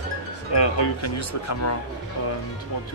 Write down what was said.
How you can use the camera and what